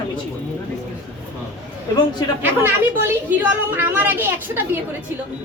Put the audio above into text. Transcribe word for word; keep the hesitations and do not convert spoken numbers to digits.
এবং সেটা এখন আমি বলি, হিরো আলম আমার আগে একশোটা বিয়ে করেছিল।